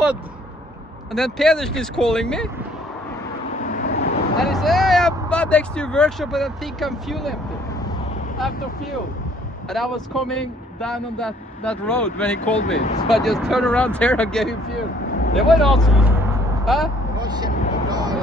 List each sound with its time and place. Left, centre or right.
1.1 s speech: centre
3.6 s vehicle: left
4.4 s speech: centre
8.4 s speech: centre
9.7 s speech: centre
12.5 s speech: left
13.1 s speech: centre
17.4 s speech: centre